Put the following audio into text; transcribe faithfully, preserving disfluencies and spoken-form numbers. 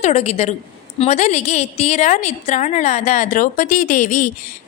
ತೊಡಗಿದರು. ಮೊದಲಿಗೆ ತೀರಾ ನಿತ್ರಾಣಳಾದ ದ್ರೌಪದೀದೇವಿ.